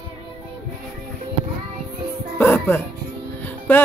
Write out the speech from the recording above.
Papa.